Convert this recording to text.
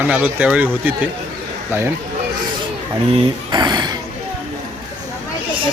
आम्ही आलो त्यावेळी होती ते लायन आणि.